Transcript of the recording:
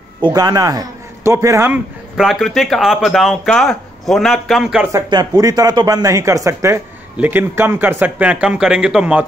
उगाना है। तो फिर हम प्राकृतिक आपदाओं का होना कम कर सकते हैं। पूरी तरह तो बंद नहीं कर सकते, लेकिन कम कर सकते हैं। कम करेंगे तो मौत।